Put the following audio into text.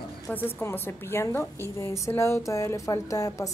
Pasas como cepillando y de ese lado todavía le falta pasar.